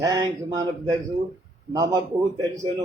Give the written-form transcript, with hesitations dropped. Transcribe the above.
Thanks మనకు తెలుసు, నమకు తెలుసును.